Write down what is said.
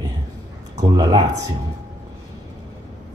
con la Lazio.